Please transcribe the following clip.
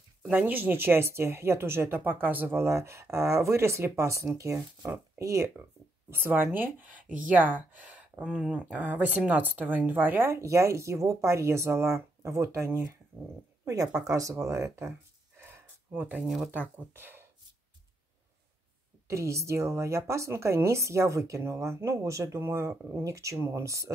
На нижней части, я тоже это показывала, выросли пасынки. И с вами я 18 января я его порезала. Вот они. Ну, я показывала это. Вот они, вот так вот. Три сделала я пасынка, низ я выкинула. Ну, уже, думаю, ни к чему он.